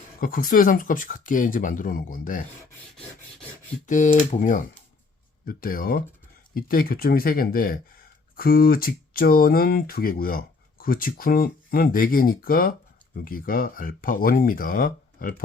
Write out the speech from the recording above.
그러니까 극소의 상수값이 같게 이제 만들어 놓은 건데, 이때 보면 이때요. 이때 교점이 3개인데 그 직전은 2개고요. 그 직후는 4개니까 여기가 알파 1입니다. 알파.